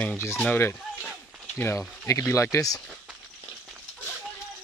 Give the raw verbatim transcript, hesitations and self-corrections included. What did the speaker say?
Just know that, you know, it could be like this.